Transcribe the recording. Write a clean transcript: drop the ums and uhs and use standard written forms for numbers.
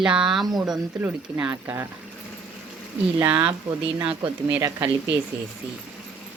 ఇలా మూడొంతులు ఉడికినాక ఇలా పుదీనా కొత్తిమీర కలిపేసేసి.